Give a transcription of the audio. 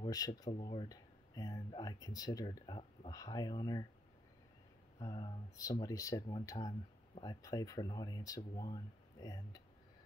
Worship the Lord, and I considered a high honor. Somebody said one time I played for an audience of one, and